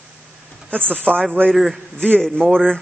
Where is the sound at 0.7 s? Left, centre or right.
Right.